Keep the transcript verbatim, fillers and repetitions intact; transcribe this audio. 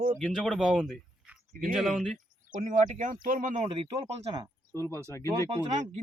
గింజ కూడా బాగుంది. గింజ ఎలా ఉంది? కొన్ని వాటికి ఏమో తోలు మందం ఉంటుంది, తోలు పలచన. తోలు పలచన, గింజ ఎక్కువ తోలు పలచన. ఉంది.